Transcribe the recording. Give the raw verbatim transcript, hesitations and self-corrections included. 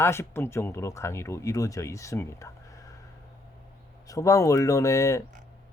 사십 분 정도로 강의로 이루어져 있습니다. 소방원론의